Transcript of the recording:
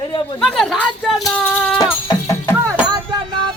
மகராஜனா மகாராஜனா.